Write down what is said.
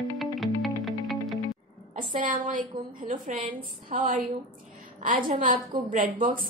अस्सलामुअलैकुम, hello friends, how are you. आज हम आपको ब्रेड बॉक्स